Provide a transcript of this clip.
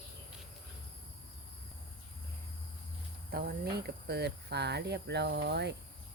ต๋อนนี้ก็เปิดฝาเรียบร้อย